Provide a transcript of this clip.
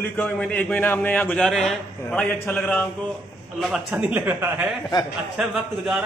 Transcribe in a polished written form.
को एक महीना हमने यहाँ गुजारे हैं, बड़ा ही अच्छा लग रहा है हमको, मतलब अच्छा नहीं लग रहा है, अच्छा वक्त गुजारा।